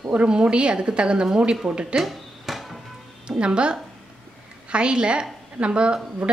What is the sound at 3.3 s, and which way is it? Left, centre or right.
Speech, right.